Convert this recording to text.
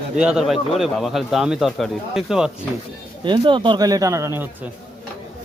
2000 35। ওরে বাবা, খালি দামি তরকারি দেখতে পাচ্ছি। এই তো তরকারি টানাটানি হচ্ছে।